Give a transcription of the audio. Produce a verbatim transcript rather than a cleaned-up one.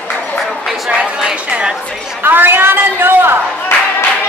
Congratulations. Ariana Noah.